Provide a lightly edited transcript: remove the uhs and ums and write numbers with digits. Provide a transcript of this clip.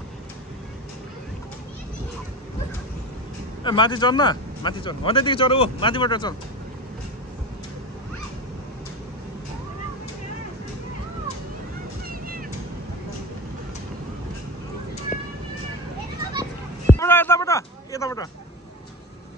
ए माथि चढ न, माथि चढ। हो त्यतिकै चढ, ऊ माथिबाट चढ। यताबाट, यताबाट।